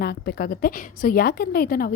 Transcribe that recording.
ಹಾಕಬೇಕಾಗುತ್ತೆ. ಸೊ ಯಾಕೆಂದರೆ ಇದು ನಾವು